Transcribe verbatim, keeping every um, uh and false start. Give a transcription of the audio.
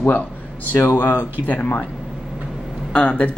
Well. So uh, keep that in mind. Um, that's